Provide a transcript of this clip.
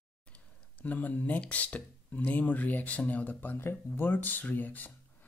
ನಮ್ಮ next named reaction ಯಾವುದಪ್ಪ ಅಂದರೆ ವರ್ಟ್ಸ್ ರಿಯಾಕ್ಷನ್.